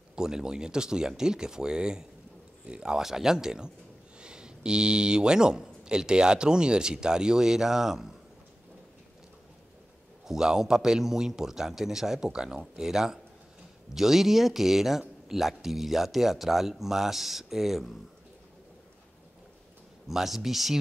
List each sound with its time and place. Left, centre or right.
0.1 s speech: centre
10.2 s speech: centre
20.1 s speech: centre